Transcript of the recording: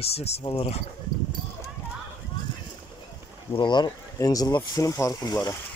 Eşek sıfaları. Buralar Angel Lafisi'nin parkurları.